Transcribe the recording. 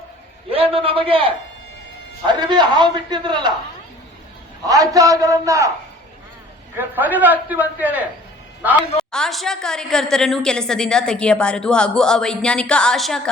ಏನು ನಮಗೆ ಅರಿವಿ ಹಾವು ಬಿಟ್ಟಿದ್ರಲ್ಲ, ಆಶಾಗಳನ್ನ ತೆಗೆದು ಹಾಕ್ತೀವಂತೇಳಿ ನಾವು. ಆಶಾ ಕಾರ್ಯಕರ್ತರನ್ನು ಕೆಲಸದಿಂದ ತೆಗೆಯಬಾರದು ಹಾಗೂ ಅವೈಜ್ಞಾನಿಕ ಆಶಾ.